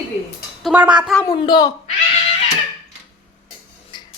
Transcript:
তোমার মাথা মুন্ড।